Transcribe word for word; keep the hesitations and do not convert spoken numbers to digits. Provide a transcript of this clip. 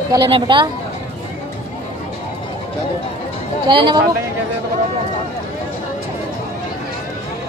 क्या लेना है बेटा, क्या लेना है बाबू?